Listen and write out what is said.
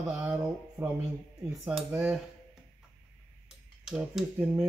Arrow from inside there. So 15 mil.